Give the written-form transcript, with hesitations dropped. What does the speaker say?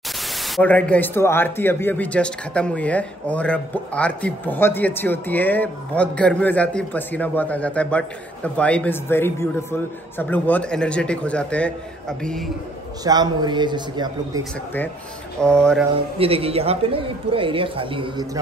All right guys, तो आरती अभी अभी जस्ट ख़त्म हुई है और अब आरती बहुत ही अच्छी होती है, बहुत गर्मी हो जाती है, पसीना बहुत आ जाता है, but the vibe is very beautiful. सब लोग बहुत एनर्जेटिक हो जाते हैं। अभी शाम हो रही है जैसे कि आप लोग देख सकते हैं। और ये देखिए यहाँ पे ना ये पूरा एरिया खाली है, ये इतना।